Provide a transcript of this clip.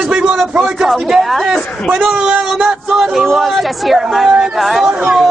We want to protest against this. We're not allowed on that side of the line. He was just here a moment ago.